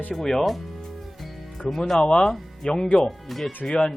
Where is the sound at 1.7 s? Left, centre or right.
Centre.